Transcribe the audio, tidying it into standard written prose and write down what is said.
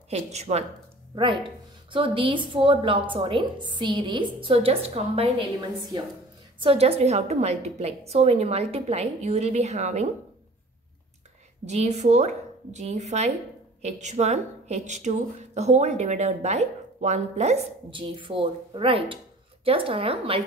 H1, right? So these four blocks are in series. So just combine elements here. So just we have to multiply. So when you multiply, you will be having G4, G5, H1, H2, the whole divided by 1 plus G4, right? Just I am